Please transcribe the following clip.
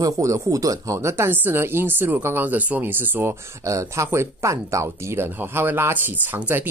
会获得护盾哈。那但是呢，阴尸路刚刚的说明是说，它会绊倒敌人哈，它会拉起藏在地。